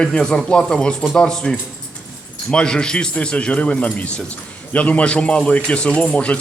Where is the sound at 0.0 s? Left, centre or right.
Centre.